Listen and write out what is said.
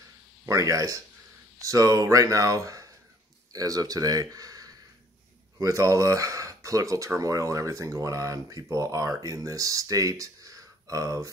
Morning, guys. So right now, as of today, with all the political turmoil and everything going on, people are in this state of